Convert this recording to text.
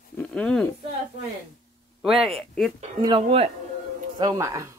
Mm-mm. It's suffering. Well, you know what? So my.